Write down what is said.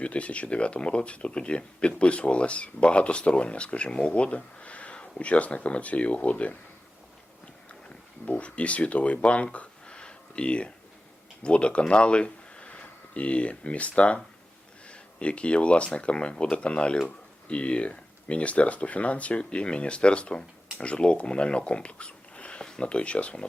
2009 році, то тоді підписувалась багатостороння, скажімо, угода. Учасниками цієї угоди був і Світовий банк, і водоканали, і міста, які є власниками водоканалів, і Міністерство фінансів, і Міністерство житлово-комунального комплексу. На той час воно.